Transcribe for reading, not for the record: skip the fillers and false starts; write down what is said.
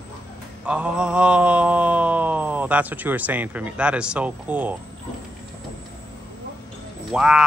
Oh, that's what you were saying for me. That is so cool. Wow.